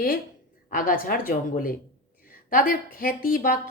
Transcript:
আগাছার জঙ্গলে। তাদের খ্যাতি বা।